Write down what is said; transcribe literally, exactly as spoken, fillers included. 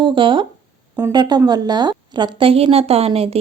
ఉండటం వల్ల రక్తహీనత అనేది.